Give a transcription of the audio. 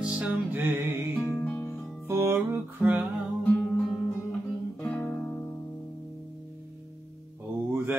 Someday for a crown. Oh, that.